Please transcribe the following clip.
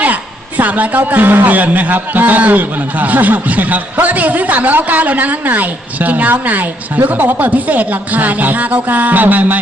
399 กินบนเรือนนะครับ แล้วก็อือบนหลังคานะครับ ปกติซื้อ 399แล้วนั่งข้างใน ใช่ กินข้าวข้างใน ใช่ครับ แล้วก็บอกว่าเปิดพิเศษหลังคาเนี่ย ใช่ครับ 599 ไม่ไม่ไม่